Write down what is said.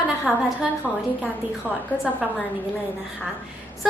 นะคะ pattern ของวิธีการตีคอร์ดก็จะประมาณนี้เลยนะคะ